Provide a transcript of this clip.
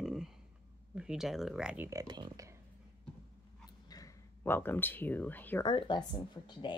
And if you dilute red, you get pink. Welcome to your art lesson for today.